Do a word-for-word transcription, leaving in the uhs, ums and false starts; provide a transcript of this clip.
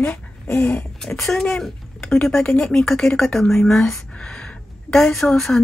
ね、えー、通年売り場でね、見かけるかと思います。ダイソーさん。